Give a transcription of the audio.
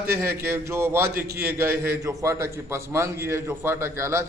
हैं कि जो वादे किए गए हैं, जो फाटा की पसमानदगी है, जो फाटा के हालात।